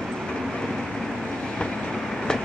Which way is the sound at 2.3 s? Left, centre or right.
Centre.